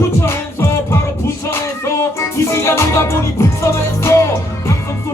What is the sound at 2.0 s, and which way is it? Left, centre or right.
Music, left.